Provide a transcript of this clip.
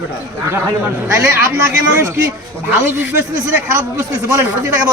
তাহলে আপনাকে মানুষ কি ভালো দুধ বেচতেছে না খারাপ দুধ বেচতেছে বলেন? ওদিকে।